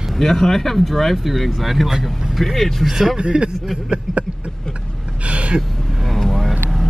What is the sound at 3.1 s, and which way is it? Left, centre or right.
Speech, right.